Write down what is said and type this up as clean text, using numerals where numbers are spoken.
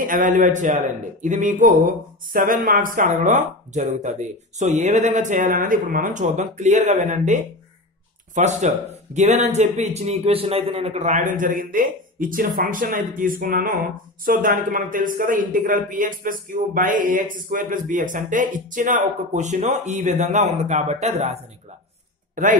Evaluate చేయాలండి. ఇది మీకు 7 మార్క్స్ కి అడగడం జరుగుతుంది. సో ఏ విధంగా చేయాలనేది ఇప్పుడు మనం చూద్దాం, క్లియర్ గా వినండి. ఫస్ట్ గివెన్ అని చెప్పి ఇచ్చిన ఈక్వేషన్ అయితే నేను ఇక్కడ రాయడం జరిగింది. ఇచ్చిన ఫంక్షన్ అయితే తీసుకున్నాను. సో దానికి మనకు తెలుసు కదా, integral px plus q by ax square plus bx అంటే ఇచ్చిన ఒక క్వశ్చన్ ఈ విధంగా ఉంది కాబట్టి అది రాశాను ఇక్కడ, రైట్.